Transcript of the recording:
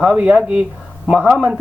ಪ್ರಭಾವಿಯಾಗಿ ಮಹಾಮಂತ್ರಿ.